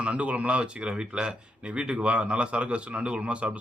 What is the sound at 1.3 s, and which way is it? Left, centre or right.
A man's voice, right.